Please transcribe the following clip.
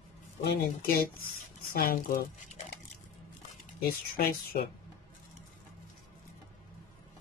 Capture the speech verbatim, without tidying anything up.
When it gets tangled, it's stressful.